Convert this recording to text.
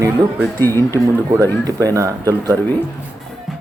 నీళ్ళు ప్రతి ఇంటి ముందు కూడా ఇంటి పైన జల్లుతారు ఇవి.